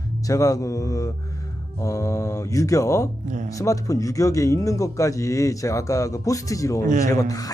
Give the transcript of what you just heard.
제가 유격, 예. 스마트폰 유격에 있는 것까지 제가 아까 그 포스트지로 제거 다.